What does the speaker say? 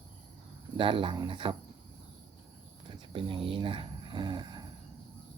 ด้านหลังนะครับ ก็จะเป็นอย่างนี้นะ